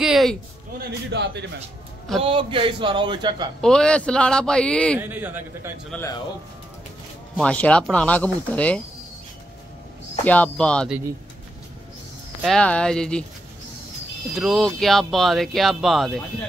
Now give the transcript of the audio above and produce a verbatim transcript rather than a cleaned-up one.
गई। ਉਹਨੇ ਨਹੀਂ ਜੀ ਡਾਤੇ ਜੇ ਮੈਂ ਉਹ ਗਿਆ ਹੀ ਸਲਾਰਾ, ਉਹ ਚੈੱਕ ਕਰ। ਓਏ ਸਲਾੜਾ ਭਾਈ। ਨਹੀਂ ਨਹੀਂ ਜਾਂਦਾ ਕਿਤੇ, ਟੈਨਸ਼ਨ ਨਾ ਲੈ ਉਹ। ਮਾਸ਼ਾਅੱਲਾ, ਪੁਰਾਣਾ ਕਬੂਤਰ ਏ। ਕੀ ਬਾਤ ਹੈ ਜੀ। ਇਹ ਆਇਆ ਜੀ ਜੀ ਇਧਰੋਂ, ਕੀ ਬਾਤ ਹੈ, ਕੀ ਬਾਤ ਹੈ।